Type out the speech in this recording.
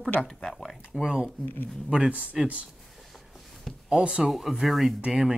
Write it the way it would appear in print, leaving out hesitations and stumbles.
Productive that way. Well, but it's also a very damning.